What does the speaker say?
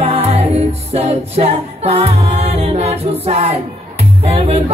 It's such a fine and natural sight. Everybody.